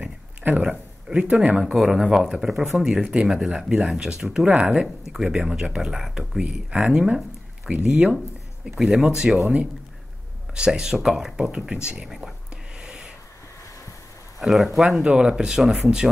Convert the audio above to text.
Bene. Allora, ritorniamo ancora una volta per approfondire il tema della bilancia strutturale, di cui abbiamo già parlato. Qui anima, qui l'io, e qui le emozioni, sesso, corpo, tutto insieme qua. Allora, quando la persona funziona